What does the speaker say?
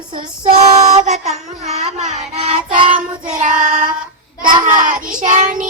सुस्वागतम हा मानाचा मुजरा. दहा दिशांनी.